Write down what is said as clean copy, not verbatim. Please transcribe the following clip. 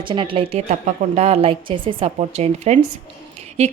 నచ్చినట్లయితే తప్పకుండా లైక్ చేసి సపోర్ట్ చేయండి ఫ్రెండ్స్. ఈ